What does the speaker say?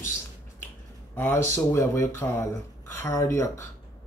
Also, we have what you call cardiac.